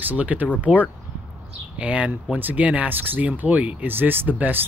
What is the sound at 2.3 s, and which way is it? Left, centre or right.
Speech, right.